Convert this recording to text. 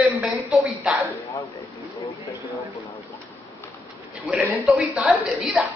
Elemento vital. Es un elemento vital de vida.